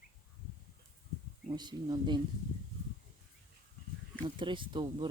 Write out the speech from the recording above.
Ось він один. На три стовбури.